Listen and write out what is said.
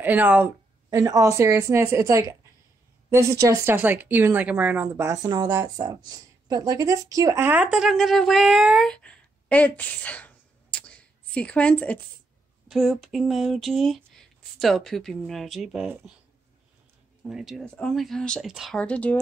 In all seriousness, it's like, this is just stuff like even like I'm wearing on the bus and all that. So, but look at this cute hat that I'm gonna wear. It's sequins. It's poop emoji. It's still poop emoji, but when I do this, oh my gosh, it's hard to do.